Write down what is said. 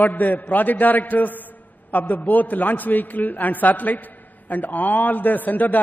Got the project directors of the both launch vehicle and satellite, and all the center.